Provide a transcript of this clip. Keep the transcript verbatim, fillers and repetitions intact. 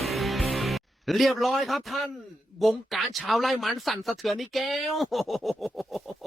เรียบร้อยครับท่าน วงการชาวไร่มันสั่นสะเทือนนี่แก้ว